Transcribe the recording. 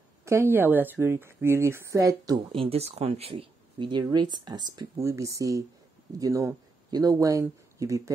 Kenya that we refer to in this country, we dey rate as people will be say, you know when you be.